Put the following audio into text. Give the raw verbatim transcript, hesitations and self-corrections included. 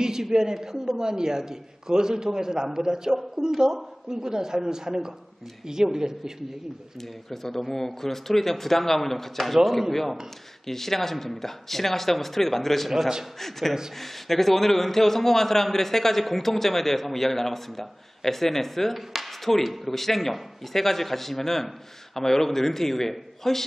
주변의 평범한 이야기, 그것을 통해서 남보다 조금 더 꿈꾸던 삶을 사는 것. 네. 이게 우리가 듣고 싶은 얘기인 거죠. 네, 그래서 너무 그런 스토리에 대한 부담감을 너무 갖지 않으셨으면 좋겠고요. 이 실행하시면 됩니다. 실행하시다 보면 스토리도 만들어집니다. 그렇죠. 그렇죠. 네, 그래서 오늘은 은퇴 후 성공한 사람들의 세 가지 공통점에 대해서 한번 이야기를 나눠봤습니다. 에스엔에스, 스토리, 그리고 실행력, 이 세 가지를 가지시면은 아마 여러분들 은퇴 이후에 훨씬